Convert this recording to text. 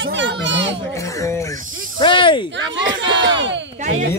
6.